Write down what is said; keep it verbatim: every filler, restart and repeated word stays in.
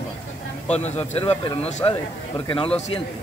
O nos observa pero no sabe, porque no lo siente.